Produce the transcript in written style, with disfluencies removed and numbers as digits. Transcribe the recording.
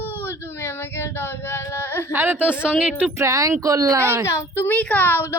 তুমি আমাকে ডগালা। আরে তোর সঙ্গে একটু প্র্যাঙ্ক করলাম। এই নাও, তুমি খাও।